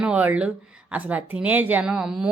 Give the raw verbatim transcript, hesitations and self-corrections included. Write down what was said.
వాళ్ళు అసలు ఆ తినే జనం అమ్మో.